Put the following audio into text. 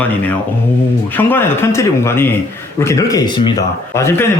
이네요. 오, 현관에도 팬트리 공간이 이렇게 넓게 있습니다. 맞은편에.